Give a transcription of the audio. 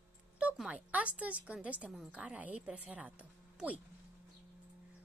Tocmai astăzi, când este mâncarea ei preferată, pui.